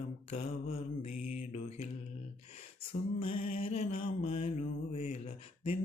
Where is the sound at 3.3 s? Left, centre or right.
Left.